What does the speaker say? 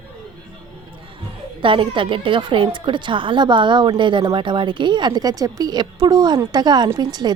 దానికి తగ్గట్టుగా ఫ్రేమ్స్ కూడా చాలా బాగా ఉండేదన్నమాట వాడికి. అందుకని చెప్పి ఎప్పుడూ అంతగా అనిపించలేదు.